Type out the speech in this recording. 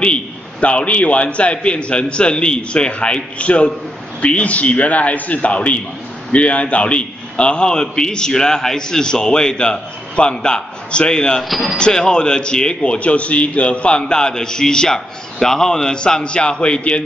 立，倒立完再变成正立，所以还就比起原来还是倒立嘛，原来倒立，然后比起来还是所谓的放大，所以呢，最后的结果就是一个放大的虚像，然后呢，上下会颠。